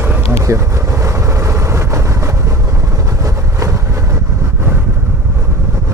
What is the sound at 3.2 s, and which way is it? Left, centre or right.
Vehicle, right.